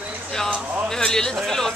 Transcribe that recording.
Ja, vi höll ju lite för lågt.